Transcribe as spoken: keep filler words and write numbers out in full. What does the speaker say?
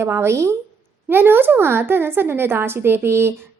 ပါပြီ။မြတ်နိုးချိုဟာအသက်နှစ်ဆယ့်နှစ်နှစ်သာရှိသေးပြီး